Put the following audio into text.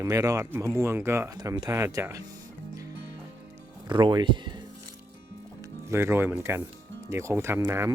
ไม่รอดมะม่วงก็ทำท่าจะ โรย โรยเหมือนกัน เดี๋ยวคงทำน้ำ